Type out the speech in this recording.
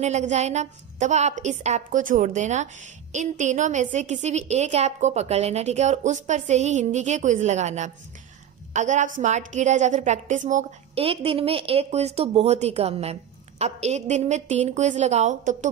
लग जाए ना, तब आप इस ऐप को छोड़ देना। इन तीनों में से किसी भी एक ऐप को पकड़ लेना, ठीक है, और उस पर से ही हिंदी के क्विज लगाना। अगर आप स्मार्ट कीड़ा या फिर प्रैक्टिस मॉक, एक दिन में एक क्विज तो बहुत ही कम है, आप एक दिन में 3 क्विज लगाओ तब तो।